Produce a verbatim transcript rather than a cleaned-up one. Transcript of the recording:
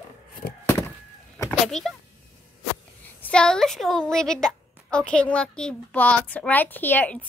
There we go. So let's go leave it the okay lucky box right here. It's